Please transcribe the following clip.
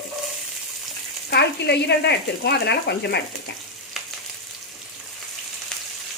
1/4 kilo ஈரல் தான் எடுத்திருக்கோம், அதனால் கொஞ்சமாக எடுத்திருக்கேன்.